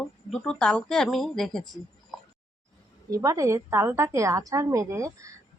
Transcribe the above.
দুটো তালকে আমি রেখেছি। এবারে তালটাকে আছাড় মেরে।